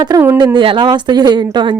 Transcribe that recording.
మాత్రం ఉండింది, ఎలా వస్తాయో ఏంటో అని.